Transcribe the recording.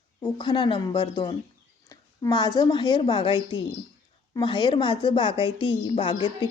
उखाणा number 2. माझं माहेर बागायती, माहेर माझं बागायती, बागेत.